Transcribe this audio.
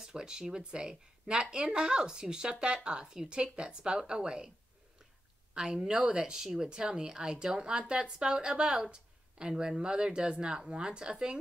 What she would say. Not in the house. You shut that off. You take that spout away. I know that she would tell me, I don't want that spout about. And when mother does not want a thing,